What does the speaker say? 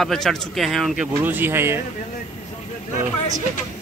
पे चढ़ चुके हैं, उनके गुरुजी हैं ये। तो।